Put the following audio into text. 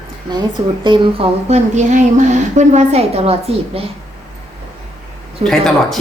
ไหนสูตรเต็มของเพื่อนที่ให้มา เพื่อนว่าใส่ตลอดชีพเลย ใช้ตลอด